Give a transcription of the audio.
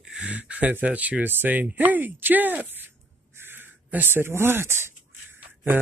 I thought she was saying, "Hey, Jeff." I said, "What?"